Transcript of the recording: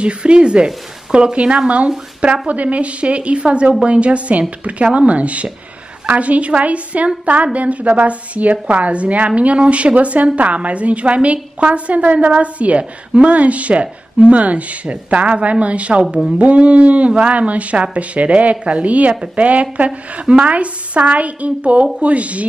De freezer, coloquei na mão pra poder mexer e fazer o banho de assento, porque ela mancha. A gente vai sentar dentro da bacia quase, né? A minha não chegou a sentar, mas a gente vai meio quase sentar dentro da bacia. Mancha, mancha, tá? Vai manchar o bumbum, vai manchar a pexereca ali, a pepeca, mas sai em poucos dias.